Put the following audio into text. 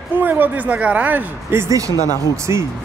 Um negócio desse na garagem. Eles deixam andar na rua com isso aí?